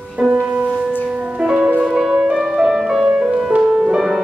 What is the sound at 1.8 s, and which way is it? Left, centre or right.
Music, centre.